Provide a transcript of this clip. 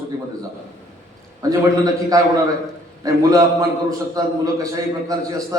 मध्ये जा. म्हणजे म्हटलं नक्की काय होणार आहे? नाही, मुलं अपमान करू शकतात, मुलं कशाही प्रकारची असतात.